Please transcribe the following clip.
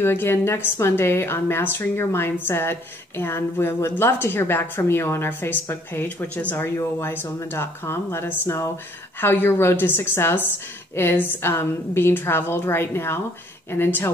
Again next Monday on Mastering Your Mindset, and we would love to hear back from you on our Facebook page, which is areyouawisewoman.com. Let us know how your road to success is being traveled right now. And until